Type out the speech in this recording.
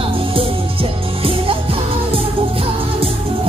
둘, 셋. 그냥 가라고 가라고.